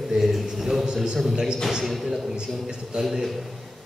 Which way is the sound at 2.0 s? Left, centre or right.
Centre.